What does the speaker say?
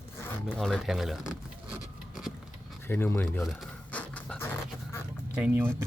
ไม่เอาอะไรแทงเลยเหรอ ใช้นิ้วมืออย่างเดียวเลย ใช้นิ้วให้เป็น